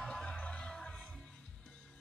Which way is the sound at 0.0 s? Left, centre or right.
Centre.